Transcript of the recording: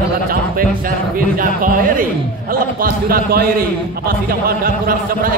Jumping servisnya Koiri, lepas sudah Koiri, pastinya Wanda kurang sempurna.